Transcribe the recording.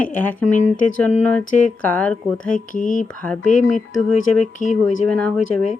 এক মিনিটের জন্য যে কার কোথায় কীভাবে মৃত্যু হয়ে যাবে, কী হয়ে যাবে না হয়ে যাবে।